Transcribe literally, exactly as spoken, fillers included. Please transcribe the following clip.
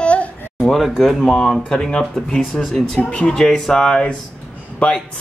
What a good mom, cutting up the pieces into P J size bites.